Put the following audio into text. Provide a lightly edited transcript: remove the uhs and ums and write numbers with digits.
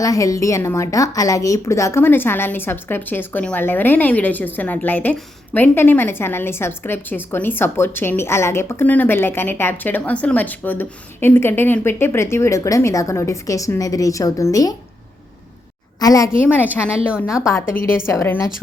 Healthy అన్నమాట. అలాగే ఇప్పుడు దాకా మన ఛానల్ని సబ్స్క్రైబ్ చేసుకొని వాళ్ళు ఎవరైనా ఈ వీడియో చూస్తున్నట్లయితే వెంటనే మన ఛానల్ని సబ్స్క్రైబ్ చేసుకొని సపోర్ట్ చేయండి. అలాగే పక్కనున్న బెల్ ఐకాన్ని ట్యాప్ చేయడం అసలు మర్చిపోద్దు, ఎందుకంటే నేను పెట్టే ప్రతి వీడియో కూడా మీ దాకా నోటిఫికేషన్ అనేది రీచ్ అవుతుంది. అలాగే మన ఛానల్లో ఉన్న పాత వీడియోస్ ఎవరైనా